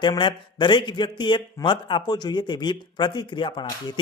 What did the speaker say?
તેમણે દરેક વ્યક્તિએ મત આપવો જોઈએ તેવી પ્રતિક્રિયા પણ આપી હતી.